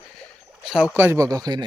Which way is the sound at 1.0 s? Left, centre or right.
Right.